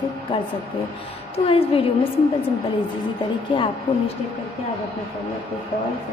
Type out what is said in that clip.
कर सकते हो। तो इस वीडियो में simple simple easy तरीके आपको उन्हें स्टेप करके आप अपने फ़ोन में अपने कॉल।